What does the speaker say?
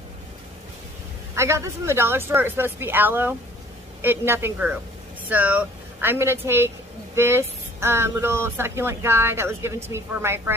I got this from the dollar store. It's supposed to be aloe. Nothing grew. So I'm gonna take this little succulent guy that was given to me for my friend.